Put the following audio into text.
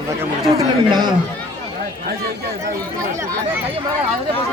இல்லைங்களா?